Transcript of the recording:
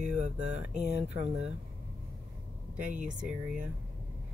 View of the inn from the day use area.